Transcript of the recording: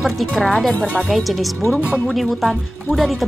Seperti kera dan berbagai jenis burung penghuni hutan mudah ditemukan.